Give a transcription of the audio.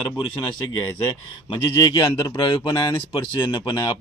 बुरशीनाशक घ्यायचं आहे, म्हणजे जे की आंतरप्रवाही पण आहे आणि स्पर्शजन्य पण आहे.